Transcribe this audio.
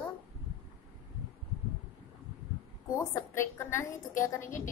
को सब्ट्रैक्ट करना है, तो क्या करेंगे?